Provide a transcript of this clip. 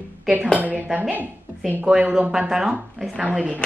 Que está muy bien también. 5 euros un pantalón, está muy bien.